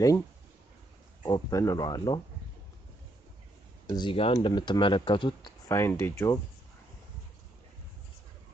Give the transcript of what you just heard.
Open እለዋለሁ። እዚህ ጋር እንደምትመለከቱት find job።